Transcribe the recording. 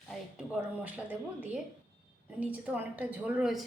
আর একটু গরম মশলা দেবো, দিয়ে নিচে তো অনেকটা ঝোল রয়েছে।